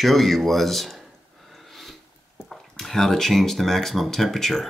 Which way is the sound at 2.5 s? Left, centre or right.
Centre.